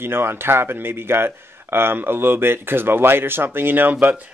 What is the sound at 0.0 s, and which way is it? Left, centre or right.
Speech, right.